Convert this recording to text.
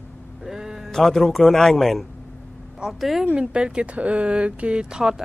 ថតរូបខ្លួនឯងមែន? អត់ទេមានពេលគេថត។